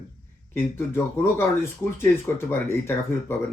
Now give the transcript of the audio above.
কিন্তু কোনো কারণে স্কুল চেঞ্জ করতে পারেন, এই টাকা ফেরত পাবেন।